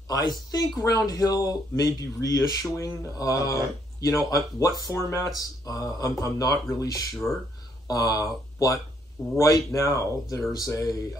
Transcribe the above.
I think Round Hill may be reissuing. Okay. You know, what formats, I'm not really sure. But right now there's a